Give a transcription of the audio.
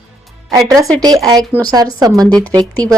Atrocity ॲक्टनुसार संबंधित व्यक्तीवर.